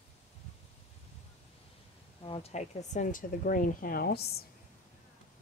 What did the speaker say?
I'll take us into the greenhouse.